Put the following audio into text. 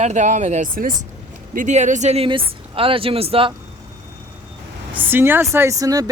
Devam edersiniz. Bir diğer özelliğimiz, aracımızda sinyal sayısını